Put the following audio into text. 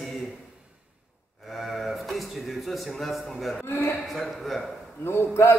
В 1917 году. Да. Ну как?